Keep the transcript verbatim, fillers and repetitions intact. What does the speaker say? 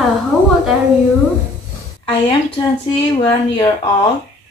How old are you? I am twenty-one year old.